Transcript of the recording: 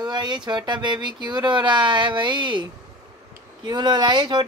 हुआ ये छोटा बेबी क्यों रो रहा है भाई, क्यों रो रहा है ये छोटा?